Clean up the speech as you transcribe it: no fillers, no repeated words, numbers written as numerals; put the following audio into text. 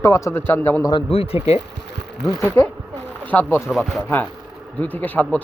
বাচ্চাদের চান, যেমন ধরেন 2 থেকে 7 বছর বাচ্চা, হ্যাঁ, 2 থেকে 7 বছর।